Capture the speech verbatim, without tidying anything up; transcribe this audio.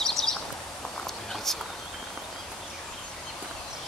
Wäre jetzt.